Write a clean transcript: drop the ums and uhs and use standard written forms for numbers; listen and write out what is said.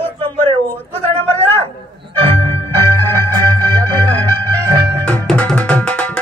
तोच नंबर आहे हो. दुसरा नंबर दे ना.